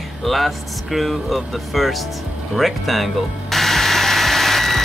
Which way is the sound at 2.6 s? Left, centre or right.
Centre.